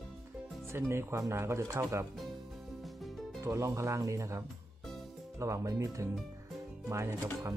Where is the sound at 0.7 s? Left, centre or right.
Right.